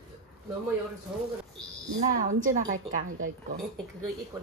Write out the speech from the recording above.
너무 요래 좋은 거. 나 언제 나갈까 이거 입고. 그거 입고.